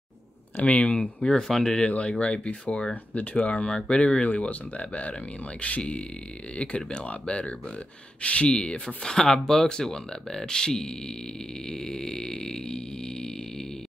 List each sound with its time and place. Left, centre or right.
0.6 s speech: left
1.5 s speech: centre
1.9 s speech: left
2.9 s speech: left
3.7 s speech: left